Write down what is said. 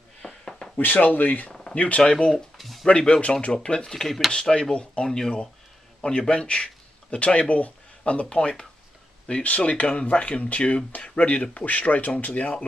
We sell the new table ready built onto a plinth to keep it stable on your bench. The table and the pipe, the silicone vacuum tube, ready to push straight onto the